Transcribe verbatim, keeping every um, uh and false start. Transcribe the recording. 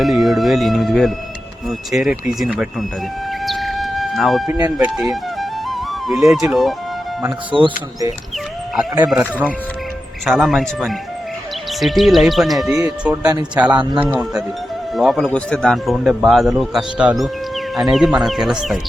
ఏడు వేలు, ఎనిమిది వేలు నువ్వు చేరే పీజీని బట్టి ఉంటుంది. నా ఒపీనియన్ బట్టి విలేజ్లో మనకు సోర్స్ ఉంటే అక్కడే బ్రతకడం చాలా మంచి పని. సిటీ లైఫ్ అనేది చూడడానికి చాలా అందంగా ఉంటుంది. లోపలికి వస్తే దాంట్లో ఉండే బాధలు, కష్టాలు అనేది మనకు తెలుస్తాయి.